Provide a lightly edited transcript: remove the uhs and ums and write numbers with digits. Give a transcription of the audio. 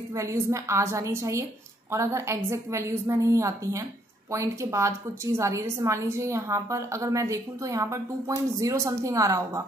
Values में आ जानी चाहिए। और अगर एग्जैक्ट वैल्यूज़ में नहीं आती हैं, पॉइंट के बाद कुछ चीज़ आ रही है, जैसे मान लीजिए यहाँ पर अगर मैं देखूँ तो यहाँ पर 2.0 समथिंग आ रहा होगा।